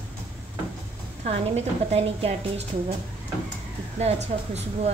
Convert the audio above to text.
खाने में तो पता नहीं क्या टेस्ट होगा, इतना अच्छा खुशबू।